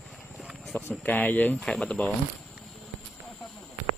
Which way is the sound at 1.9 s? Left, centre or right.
Centre.